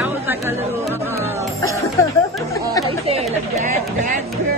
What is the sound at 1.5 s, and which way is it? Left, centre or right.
Music, centre.